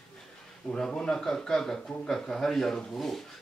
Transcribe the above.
Urabona ka gakobwa ka hariya ruguru.